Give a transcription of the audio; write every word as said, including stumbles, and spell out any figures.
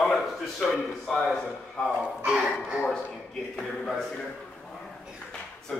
I'm gonna just show you the size of how big the bores can get. Can everybody see that? So